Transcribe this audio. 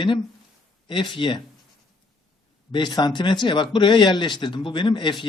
Benim Fy. 5 santimetreye bak buraya yerleştirdim. Bu benim Fy.